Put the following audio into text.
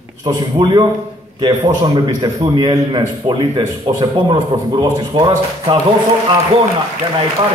Στο Συμβούλιο και εφόσον με εμπιστευτούν οι Έλληνες πολίτες ως επόμενος πρωθυπουργός της χώρας, θα δώσω αγώνα για να υπάρχει.